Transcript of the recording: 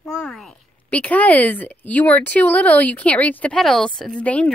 Why? Because you are too little, you can't reach the pedals. It's dangerous.